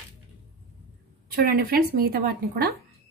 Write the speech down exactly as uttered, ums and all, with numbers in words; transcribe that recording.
చూడండి ఫ్రెండ్స్, మిగతా వాటిని కూడా.